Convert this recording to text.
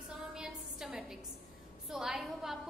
Taxonomy and systematics. So I hope आपको